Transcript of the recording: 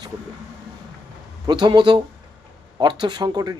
করবে। প্রথমত, অর্থ সংকটের।